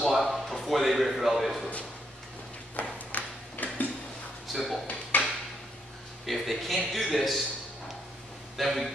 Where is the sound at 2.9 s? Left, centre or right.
Left.